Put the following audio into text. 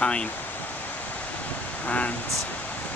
Pine. And